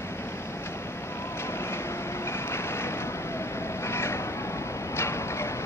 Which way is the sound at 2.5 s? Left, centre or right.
Left.